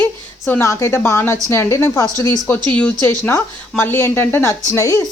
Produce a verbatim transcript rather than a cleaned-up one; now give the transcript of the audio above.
So నాకైతే బాగా నచ్చినాయి అండి. నేను ఫస్ట్ తీసుకొచ్చి యూజ్ చేసిన, మళ్ళీ ఏంటంటే నచ్చినాయి.